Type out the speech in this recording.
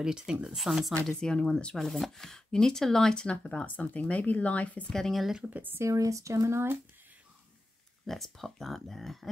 Really to think that the sun side is the only one that's relevant. You need to lighten up about something. Maybe life is getting a little bit serious, Gemini. Let's pop that up there.